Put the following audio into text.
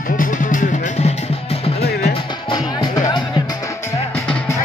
ହେଲା କି ରେ?